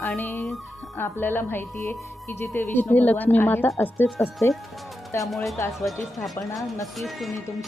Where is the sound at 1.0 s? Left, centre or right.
Left.